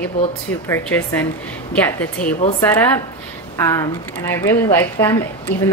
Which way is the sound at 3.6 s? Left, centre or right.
Centre.